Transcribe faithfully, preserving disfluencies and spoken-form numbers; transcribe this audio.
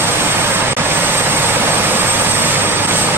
(no speech)